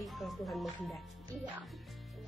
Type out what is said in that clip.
Kalau Tuhan menghendaki. Iya.